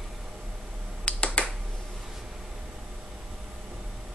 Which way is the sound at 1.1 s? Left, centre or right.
Left.